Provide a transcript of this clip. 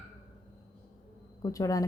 కూర్చోడానికి.